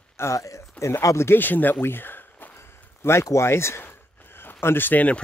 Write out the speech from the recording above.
An obligation that we likewise understand and